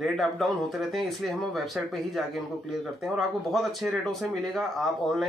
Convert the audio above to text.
Rate up down होते रहते हैं, इसलिए हम वेबसाइट पे ही जाके उनको क्लियर करते हैं और आपको बहुत अच्छे रेटों से मिलेगा। आप ऑनलाइन।